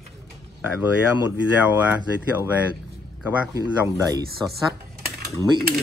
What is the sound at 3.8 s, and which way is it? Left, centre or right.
Speech, centre.